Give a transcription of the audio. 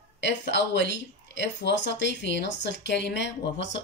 F أولي، F وسطي في نص الكلمة.